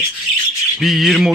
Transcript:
Bir 20.